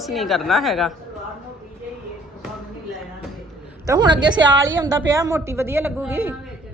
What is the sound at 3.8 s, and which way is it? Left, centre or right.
A woman's voice, centre.